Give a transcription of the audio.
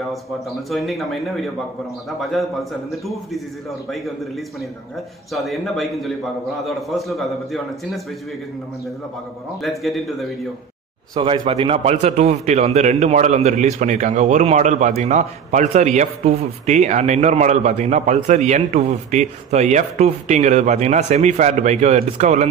For Tamil. So இன்றைக்கி நம்ம என்ன வீடியோ பார்க்க போகிறோம் பார்த்தா, பஜாஜ் பல்சர்லேருந்து 250 சிசியில் ஒரு பைக் வந்து ரிலீஸ் பண்ணியிருக்காங்க. ஸோ அது என்ன பைக்குன்னு சொல்லி பார்க்க போகிறோம். அதோட ஃபர்ஸ்ட் லுக், அதை பற்றி ஒரு சின்ன ஸ்பெசிஃபிகேஷன் நம்ம இந்த இதில் பார்க்க போகிறோம். Let's get into the video. So guys, பார்த்தீங்கன்னா பல்சர் 250யில் வந்து ரெண்டு மாடல் வந்து ரிலீஸ் பண்ணியிருக்காங்க. ஒரு மாடல் பார்த்தீங்கன்னா பல்சர் F250 and இன்னொரு மாடல் பார்த்தீங்கன்னா பல்சர் N250. So F250ங்கிறது பார்த்தீங்கன்னா semi fat bike, டிஸ்கவர்லேருந்து.